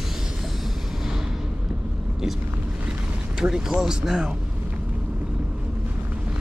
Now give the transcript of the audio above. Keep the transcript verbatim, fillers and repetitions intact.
He's pretty close now.